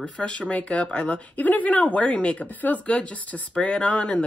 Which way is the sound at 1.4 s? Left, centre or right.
Left.